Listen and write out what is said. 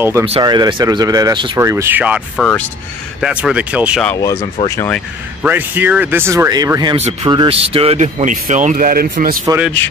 I'm sorry that I said it was over there. That's just where he was shot first. That's where the kill shot was, unfortunately. Right here, this is where Abraham Zapruder stood when he filmed that infamous footage.